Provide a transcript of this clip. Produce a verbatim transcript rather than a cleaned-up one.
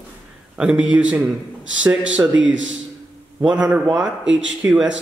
I'm gonna be using six of these one hundred watt H Q S.